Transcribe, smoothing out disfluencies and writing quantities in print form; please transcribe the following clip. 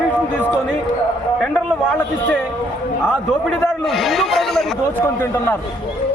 తీసుకొని టెండర్లు వాళ్ళకిస్తే ఆ దోపిడీదారులు హిందూ ప్రజలను దోచుకొని తింటున్నారు.